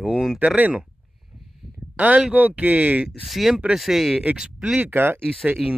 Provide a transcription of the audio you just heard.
Un terreno. Algo que siempre se explica y se